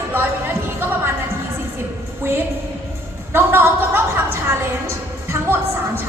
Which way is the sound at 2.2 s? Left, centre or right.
Right.